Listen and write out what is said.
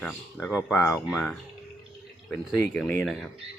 ครับ แล้วก็ป่าออกมา เป็นซีกอย่างนี้นะครับ